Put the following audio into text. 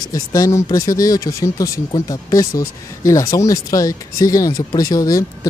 Está en un precio de 850 pesos y la Soundstrike siguen en su precio de